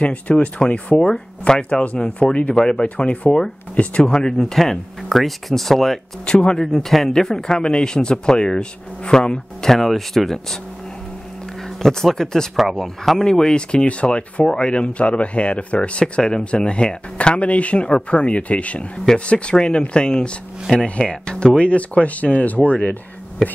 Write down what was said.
times 2 is 24. 5,040 divided by 24 is 210. Grace can select 210 different combinations of players from 10 other students. Let's look at this problem. How many ways can you select 4 items out of a hat if there are 6 items in the hat? Combination or permutation? You have 6 random things in a hat. The way this question is worded, if